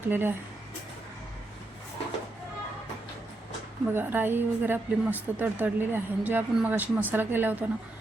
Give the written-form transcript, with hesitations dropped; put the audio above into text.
टाकलेले आहे. बघा, राई वगैरे आपली मस्त तडतडलेली आहे. जे आपण मगाशी मसाला केला होता ना.